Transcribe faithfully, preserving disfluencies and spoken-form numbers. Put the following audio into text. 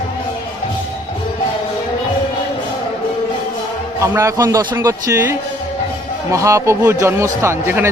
আমরা এখন দর্শন করছি মহাপ্রভুর জন্মস্থান, যেখানে।